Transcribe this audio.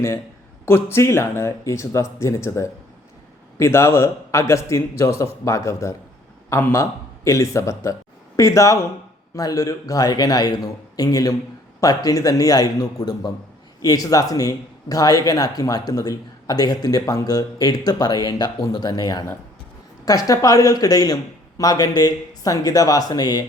കൊച്ചിയിലാണ് യേശുദാസ് ജനിച്ചത്. പിതാവ് അഗസ്റ്റിൻ ജോസഫ് ഭാഗവതർ, അമ്മ എലിസബത്ത്. പിതാവും നല്ലൊരു ഗായകനായിരുന്നു. എങ്കിലും പട്ടിണി തന്നെയായിരുന്നു കുടുംബം. യേശുദാസിനെ ഗായകനാക്കി മാറ്റുന്നതിൽ അദ്ദേഹത്തിന്റെ പങ്ക് എടുത്തു പറയേണ്ട ഒന്ന് തന്നെയാണ്. കഷ്ടപ്പാടുകൾക്കിടയിലും മകന്റെ സംഗീതവാസനയെ.